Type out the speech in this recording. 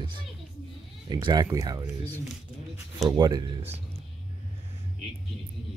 Exactly how it is. For what it is.